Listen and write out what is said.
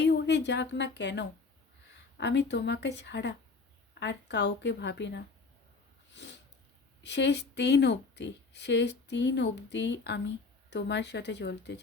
হয়ে যাক না কেন, আমি তোমাকে ছাড়া আর কাউকে ভাবি না। শেষ দিন অবধি, শেষ দিন অবধি আমি তোমার সাথে চলতে চাই।